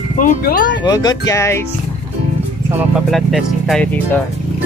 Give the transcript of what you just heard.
Hugot! Hugot, guys! So magpa-blood testing tayo dito.